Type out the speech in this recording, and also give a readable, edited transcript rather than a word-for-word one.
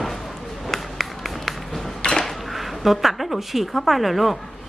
หนูตัดแล้วหนูฉีกเข้าไปเหรอลูก?